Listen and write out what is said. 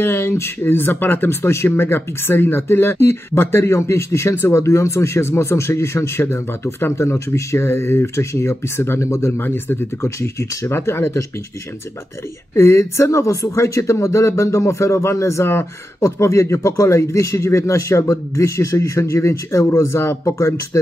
5 z aparatem 108 megapikseli na tyle i baterią 5000 ładującą się z mocą 67 W. Tamten oczywiście wcześniej opisywany model ma niestety tylko 33 W, ale też 5000 baterię. Cenowo, słuchajcie, te modele będą oferowane za odpowiednio po kolei 219 albo 269 euro za Poco M4.